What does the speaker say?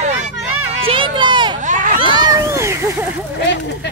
¡Chicle!